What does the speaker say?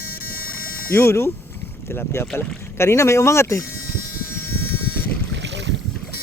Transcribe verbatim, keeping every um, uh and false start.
Yun oh. Tilapia pala. Kanina may umangat eh.